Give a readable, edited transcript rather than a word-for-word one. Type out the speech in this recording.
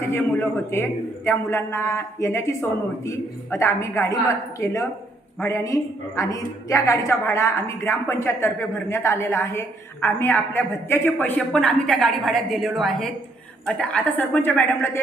जे मुलं होते त्या मुलांना येण्याची सोय होती. आता आम्ही गाडी केलं भाड्याने आणि त्या गाडीचा भाडा आम्ही ग्रामपंचायततर्फे भरण्यात आलेला आहे. आम्ही आपल्या भत्त्याचे पैसे पण आम्ही त्या गाडी भाड्यात दिलेलो आहेत. आता आता सरपंच मॅडमला ते.